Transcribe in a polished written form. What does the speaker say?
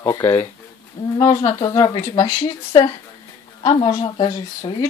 Okej. Można to zrobić w masicce, a można też i w słoiczku.